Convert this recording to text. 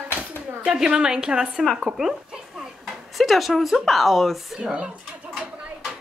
Ja, gehen wir mal in Claras Zimmer gucken. Sieht doch schon super aus. Ja.